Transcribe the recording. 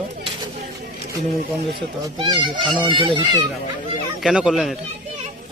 তৃণমূল কংগ্রেসের তরফ থেকে থানা অঞ্চলে হিতে গ্রাম। কেন করলেন এটা?